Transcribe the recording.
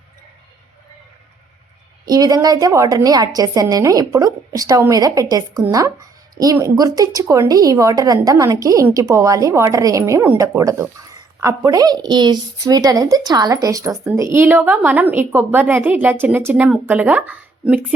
ఈ విధంగా అయితే వాటర్ని యాడ్ చేశాను నేను. ఇప్పుడు స్టవ్ మీద పెట్టేసుకుందాం. ఈ గుర్తించుకోండి, ఈ వాటర్ అంతా మనకి ఇంకిపోవాలి, వాటర్ ఏమీ ఉండకూడదు. అప్పుడే ఈ స్వీట్ అనేది చాలా టేస్ట్ వస్తుంది. ఈలోగా మనం ఈ కొబ్బరిని అయితే ఇలా చిన్న చిన్న ముక్కలుగా మిక్సీ